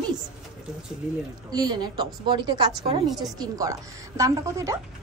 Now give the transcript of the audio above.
এটা হচ্ছে লিলেনের top. লিলেনের tops, বডিতে কাজ করা, নিচে স্কিন করা। দামটা কত এটা?